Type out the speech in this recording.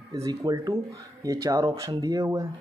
Is equal to, ये चार option दिए हुए हैं।